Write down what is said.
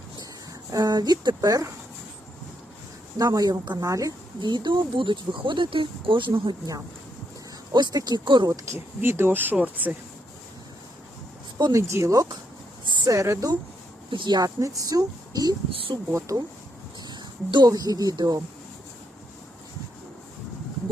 Відтепер на моєму каналі відео будуть виходити кожного дня. Ось такі короткі відео-шорти в понеділок, середу, п'ятницю і суботу. Довгі відео.